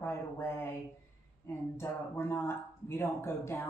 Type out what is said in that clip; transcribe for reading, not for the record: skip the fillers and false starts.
Right away. And we don't go down.